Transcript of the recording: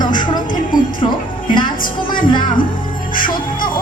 দশরথের পুত্র রাজকুমার রাম সত্য।